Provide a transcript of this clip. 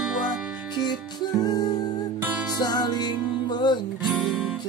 Buat kita saling mencinta.